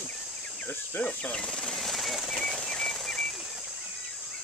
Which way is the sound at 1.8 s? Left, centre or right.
Centre.